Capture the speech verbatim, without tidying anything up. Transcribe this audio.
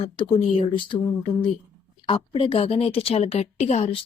హత్తుకుని ఏడుస్తూ ఉంటుంది. అప్పుడే గగన్ అయితే చాలా గట్టిగా అరుస్తూ.